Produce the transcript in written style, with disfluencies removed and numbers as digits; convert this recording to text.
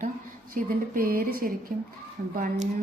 പക്ഷെ ഇതിന്റെ പേര് ശരിക്കും ബണ്ണ്.